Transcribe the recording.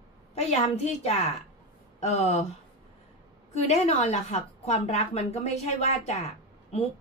พยายามที่จะ คือแน่นอนล่ะค่ะความรักมันก็ไม่ใช่ว่าจะ move